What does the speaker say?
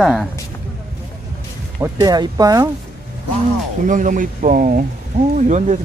어때요? 이뻐요? 조명이 너무 이뻐. 이런 데서.